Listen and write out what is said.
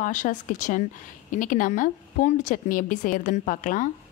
Asha's kitchen. இன்றைக்கி நம்ம பூண்டு சட்னி எப்படி செய்கிறதுன்னு பார்க்கலாம்.